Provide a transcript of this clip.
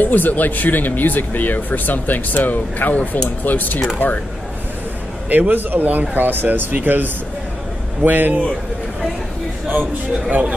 What was it like shooting a music video for something so powerful and close to your heart? It was a long process because when... Oh,